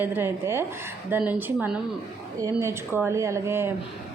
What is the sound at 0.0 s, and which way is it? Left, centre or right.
A woman's voice, centre.